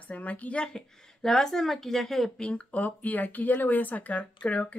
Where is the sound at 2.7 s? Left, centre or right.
Left.